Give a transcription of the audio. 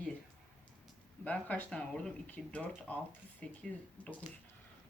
1. Ben kaç tane vurdum? 2, 4, 6, 8, 9.